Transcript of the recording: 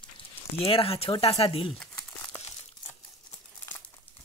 ये रहा छोटा सा दिल।